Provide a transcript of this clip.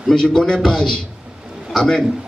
Mais je connais page. Amen.